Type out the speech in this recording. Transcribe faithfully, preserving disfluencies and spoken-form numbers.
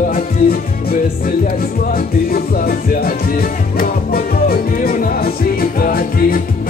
Хаті веселять свати завзяті, на Подолі в нашій хаті.